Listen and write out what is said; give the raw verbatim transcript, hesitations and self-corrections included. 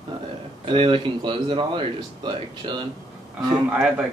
Uh, are they like enclosed at all or just like chilling? Um, I had like.